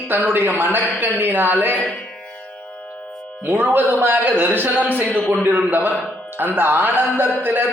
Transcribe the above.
தன்னுடைய மனக்கண்ணினாலே முழுவதுமாக தரிசனம் செய்து கொண்டிருந்தவர். அந்த ஆனந்தத்திலே